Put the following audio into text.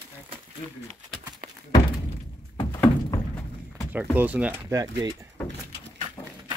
Start closing that back gate.